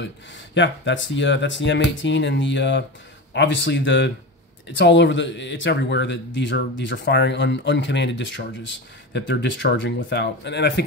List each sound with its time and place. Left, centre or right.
0.6 s speech: left